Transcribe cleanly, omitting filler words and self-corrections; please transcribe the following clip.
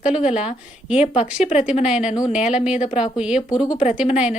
గల ఏ పక్షి ప్రతిమనైనను, నేల మీద ప్రాకు ఏ పురుగు ప్రతిమనైనను.